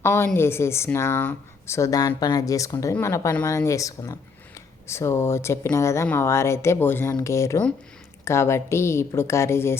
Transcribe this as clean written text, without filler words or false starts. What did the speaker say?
On చేసేసిన. So దాని పని అది చేసుకుంటుంది, మన పని మనం చేసుకుందాం. సో చెప్పిన కదా, మా వారైతే భోజనానికి వేయరు కాబట్టి ఇప్పుడు కర్రీ.